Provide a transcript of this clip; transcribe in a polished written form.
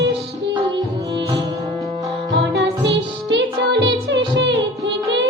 সৃষ্টি, অনাসৃষ্টি চলেছে সে থেকে।